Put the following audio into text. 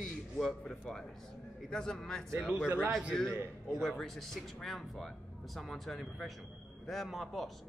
We work for the fighters. It doesn't matter whether it's you or whether it's a 6-round fight for someone turning professional. They're my boss.